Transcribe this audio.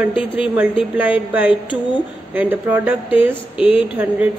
23 multiplied by 2 and the product is 800.